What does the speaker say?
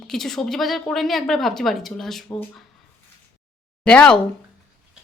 কিছু সবজি বাজার করে নিয়ে একবার ভাবছি বাড়ি চলে আসবো। দাও।